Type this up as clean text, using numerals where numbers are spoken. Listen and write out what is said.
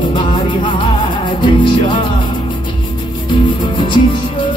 Mighty high preacher, teacher.